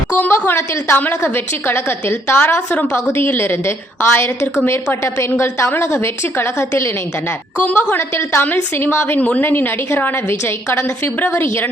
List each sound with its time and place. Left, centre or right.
0.2 s a woman's voice: left
7.6 s a woman's voice: left